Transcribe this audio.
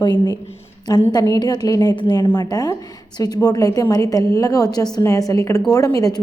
పోయింది. అంత నీట్గా క్లీన్ అవుతుంది అనమాట. స్విచ్ బోర్డులు అయితే మరీ తెల్లగా వచ్చేస్తున్నాయి అసలు. ఇక్కడ గోడ మీద.